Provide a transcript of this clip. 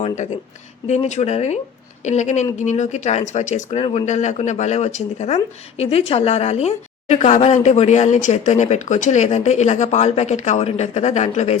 బాగుంటుంది. దీన్ని చూడండి, ఇలాగే నేను గిన్నెలోకి ట్రాన్స్ఫర్ చేసుకున్నాను. ఉండలు లేకుండా భలే వచ్చింది కదా. ఇది చల్లారాలి. మీరు కావాలంటే వడియాల్ని చేత్తోనే పెట్టుకోవచ్చు, లేదంటే ఇలాగ పాల ప్యాకెట్ కవర్ ఉంటుంది కదా, దాంట్లో.